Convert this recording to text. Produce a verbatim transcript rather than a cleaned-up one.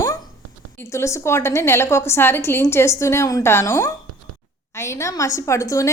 ఈ తులసి కోటని నెలకొకసారి క్లీన్ చేస్తూనే ఉంటాను, అయినా మసి పడుతూనే.